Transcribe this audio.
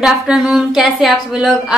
Afternoon, कैसे आप सभी लोग?